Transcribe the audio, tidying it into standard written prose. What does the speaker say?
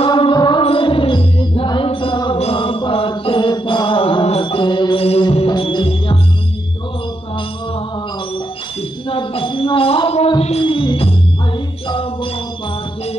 বলি ধাই তব পাছে পাছে। কৃষ্ণ কৃষ্ণ বলি ধাই তব পাছে।